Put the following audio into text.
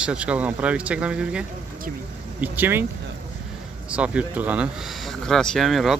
Ishlab chiqarilgan, пробег necha kilometr yurgan? 2000. 2000 hisob yurib turgani. Краска.